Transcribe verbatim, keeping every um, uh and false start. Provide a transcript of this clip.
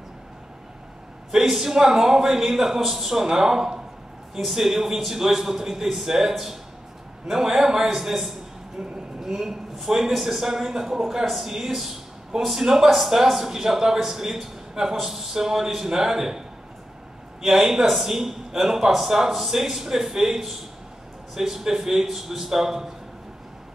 Fez-se uma nova emenda constitucional que inseriu vinte e dois do trinta e sete. Não é mais nesse, foi necessário ainda colocar-se isso, como se não bastasse o que já estava escrito na Constituição originária. E ainda assim, ano passado, seis prefeitos, seis prefeitos do estado